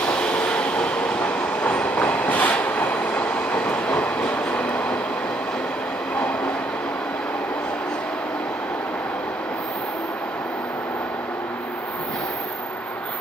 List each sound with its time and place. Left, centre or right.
0.0 s train: left